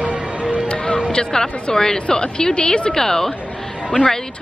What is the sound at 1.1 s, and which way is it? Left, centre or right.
Speech, left.